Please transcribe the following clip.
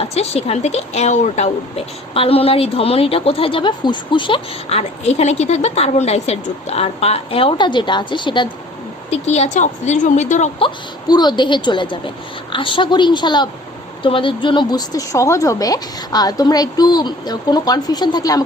আছে সেখান থেকে অ্যাওর্টা উঠবে। পালমোনারি ধমনীটা কোথায় যাবে? ফুসফুসে। আর এখানে কি থাকবে? কার্বন ডাইঅক্সাইড যুক্ত। আর অ্যাওর্টা যেটা আছে সেটাতে কি আছে? অক্সিজেন সমৃদ্ধ রক্ত পুরো দেহে চলে যাবে। আশা করি ইনশাল্লাহ তোমাদের জন্য বুঝতে সহজ হবে। তোমরা একটু কোনো কনফিউশন থাকলে আমাকে।